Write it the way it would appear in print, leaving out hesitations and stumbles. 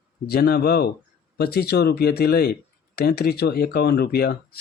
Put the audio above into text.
જેના ભાવ 2500 રૂપિયાથી લઈ 3351 રૂપિયા.